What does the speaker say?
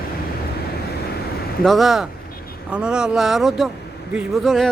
দাদা, অনরে আল্লাহ আরো তো 20 বছর।